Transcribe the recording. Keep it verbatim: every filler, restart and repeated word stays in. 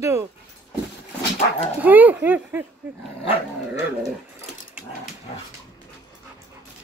Do.